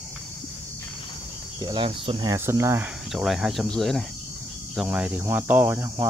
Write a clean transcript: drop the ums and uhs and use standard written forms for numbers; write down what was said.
Địa lan Xuân Hè Sơn La, chậu này 250 này. Dòng này thì hoa to nhá, hoa.